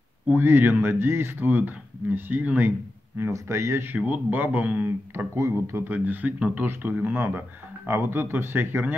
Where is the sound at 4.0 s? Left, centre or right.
Right.